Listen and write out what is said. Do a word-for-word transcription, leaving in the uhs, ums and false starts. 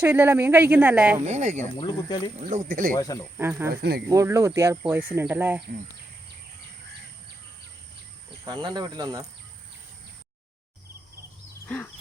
ഇല്ലല്ലോ, മീൻ കഴിക്കുന്നല്ലേ? മീൻ കഴിക്കണം. മുള്ളു കുത്തിയാല് മുള്ളു കുത്തിയാലേ പോയ്സൺ. ആഹാ, മുള്ളു കുത്തിയാൽ പോയിസൺ ഉണ്ടല്ലേ? കണ്ണന്റെ വീട്ടിൽ വന്നാ.